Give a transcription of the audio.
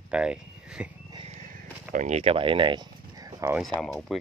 Đây. Còn như cái bẫy này hỏi sao mà không biết.